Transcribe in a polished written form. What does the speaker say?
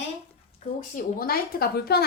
그 혹시 오버나이트가 불편한.